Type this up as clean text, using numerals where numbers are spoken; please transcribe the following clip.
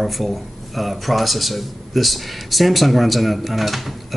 Powerful processor. This Samsung runs on a